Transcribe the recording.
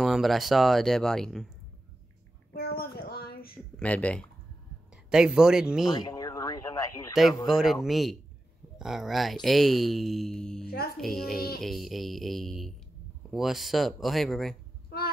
But I saw a dead body. Where was it, Lige? Medbay. They voted me. Braden, you're the reason that he just got voted They voted out. me. All right. Hey. Hey, hey, hey, hey, hey. What's up? Oh, hey, Burberry.